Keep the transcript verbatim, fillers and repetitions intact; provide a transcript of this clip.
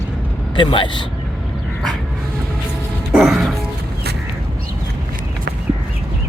Até mais.